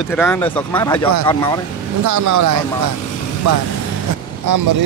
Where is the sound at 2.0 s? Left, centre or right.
Right.